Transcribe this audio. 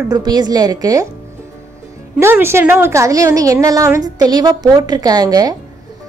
ருபீஸில் இருக்குது. இன்னொரு விஷயம்னா உங்களுக்கு அதுலேயே வந்து என்னெல்லாம் வந்து தெளிவாக போட்டிருக்காங்க.